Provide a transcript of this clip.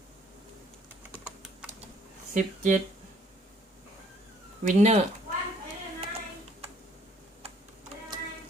17 วินเนอร์